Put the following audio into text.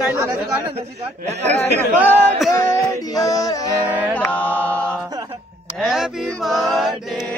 Happy birthday, dear Eda. Happy birthday.